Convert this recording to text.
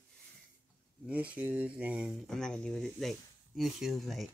New shoes, and I'm not gonna do it like new shoes, like.